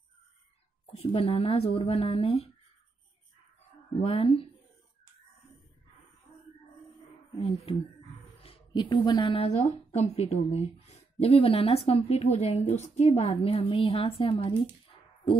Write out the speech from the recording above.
कुछ बनानाज और बनाने, 1 एंड 2। ये 2 बनानाज और कंप्लीट हो गए। जब ये बनानाज कंप्लीट हो जाएंगे उसके बाद में हमें यहाँ से हमारी 2